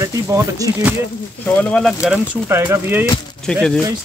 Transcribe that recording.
बहुत अच्छी दी हुई है, शॉल वाला गर्म सूट आएगा भैया ये। ठीक है जी।